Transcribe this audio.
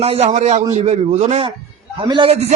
নাই যে আমার এই আগুন লিভাবি, বুঝো না? আমি লাগে দিছি।